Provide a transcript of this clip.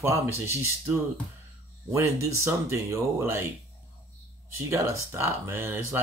Promise, and she still went and did something, yo. Like, she gotta stop, man. It's like.